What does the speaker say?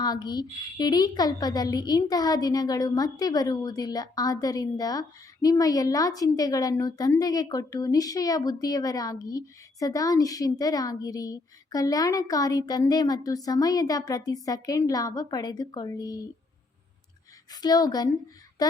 ಆಗಿ ಇಡೀ ಕಲ್ಪದಲ್ಲಿ ಇಂತಹ ದಿನಗಳು ಮತ್ತೆ ಬರುವುದಿಲ್ಲ. ಆದ್ದರಿಂದ ನಿಮ್ಮ ಎಲ್ಲ ಚಿಂತೆಗಳನ್ನು ತಂದೆಗೆ ಕೊಟ್ಟು ನಿಶ್ಚಯ ಬುದ್ಧಿಯವರಾಗಿ ಸದಾ ನಿಶ್ಚಿಂತರಾಗಿರಿ. ಕಲ್ಯಾಣಕಾರಿ ತಂದೆ ಮತ್ತು ಸಮಯದ ಪ್ರತಿ ಸೆಕೆಂಡ್ ಲಾಭ ಪಡೆದುಕೊಳ್ಳಿ. ಸ್ಲೋಗನ್.